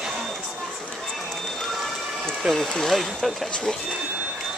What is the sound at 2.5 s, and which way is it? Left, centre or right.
Speech, centre.